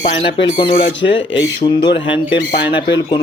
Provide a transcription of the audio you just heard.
Pineapple conure আছে। এই সুন্দর হ্যান্ডটেম পাইনাপেল।